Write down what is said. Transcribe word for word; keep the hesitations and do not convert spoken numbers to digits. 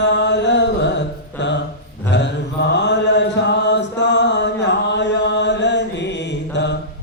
వక్త ధర్మాల శాస్తా న్యాయాల నేత.